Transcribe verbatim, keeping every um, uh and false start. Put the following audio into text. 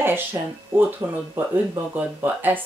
Teljesen otthonodba, önmagadba. Ezt.